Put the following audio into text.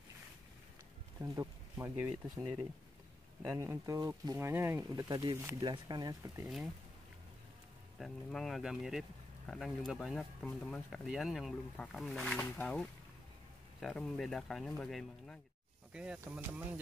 Itu untuk magewi itu sendiri. Dan untuk bunganya yang udah tadi dijelaskan ya seperti ini, dan memang agak mirip. Kadang juga banyak teman-teman sekalian yang belum paham dan belum tahu cara membedakannya bagaimana gitu. Oke ya teman-teman.